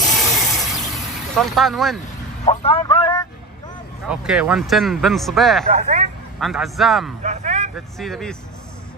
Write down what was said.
سلطان وين؟ سلطان فايز. Okay، 110 بن صبيح. جاهزين؟ عند عزام. جاهزين؟ Let's see the beast.